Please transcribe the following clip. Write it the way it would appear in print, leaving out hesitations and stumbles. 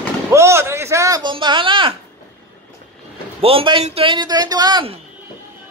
Oh, talaga siya, bombahan na. Bomba in 2021.